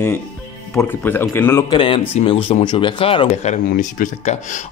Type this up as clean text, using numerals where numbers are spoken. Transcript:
Porque pues aunque no lo crean, sí me gusta mucho viajar, o viajar en municipios de acá.